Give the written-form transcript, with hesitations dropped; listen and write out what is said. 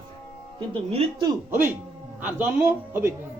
কিন্তু মৃত্যু হবেই আর জন্ম হবে।